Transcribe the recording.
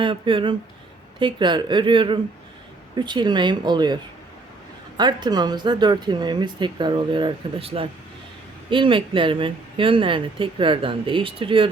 Yapıyorum. Tekrar örüyorum. 3 ilmeğim oluyor. Arttırmamızda 4 ilmeğimiz tekrar oluyor arkadaşlar. İlmeklerimin yönlerini tekrardan değiştiriyorum.